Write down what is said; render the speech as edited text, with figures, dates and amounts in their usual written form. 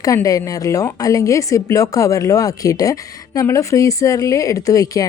കണ്ടെയ്നറിലോ അല്ലെങ്കിൽ സിപ്ലോ കവറിലോ ആക്കിയിട്ട് നമ്മൾ ഫ്രീസറിൽ എടുത്ത് വയ്ക്കുകയാണ്.